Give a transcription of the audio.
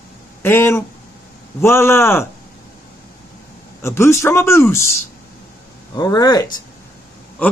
And voila! A boost from a boost. All right.